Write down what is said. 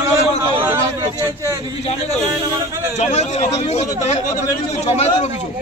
জমায়েতের অভিযোগ।